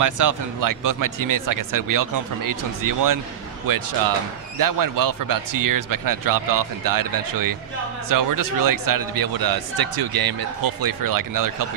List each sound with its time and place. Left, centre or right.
0.0 s a man's voice: right